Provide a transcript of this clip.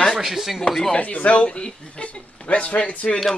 Freshest single as well. So, Wretch 32 number.